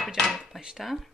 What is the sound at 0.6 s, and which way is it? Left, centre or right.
Speech, centre.